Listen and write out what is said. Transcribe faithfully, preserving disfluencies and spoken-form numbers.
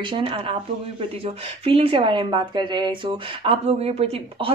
And आप लोगों के प्रति जो फीलिंग्स के बारे में बात कर रहे हैं, सो आप लोगों के प्रति बहुत।